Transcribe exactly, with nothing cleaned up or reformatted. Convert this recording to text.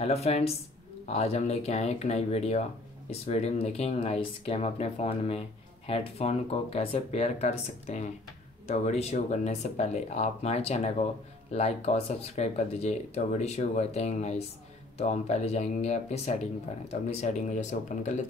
Hello friends, आज हम लेके आए हैं एक नई वीडियो। इस वीडियो में देखेंगे गाइस कि हम अपने फ़ोन में हेडफोन को कैसे पेयर कर सकते हैं। तो वीडियो शुरू करने से पहले आप हमारे चैनल को लाइक और सब्सक्राइब कर दीजिए। तो वीडियो शुरू करते हैं गाइस। तो हम पहले जाएंगे अपनी सेटिंग पर। तो अपनी सेटिंग को जैसे ओपन कर लेते।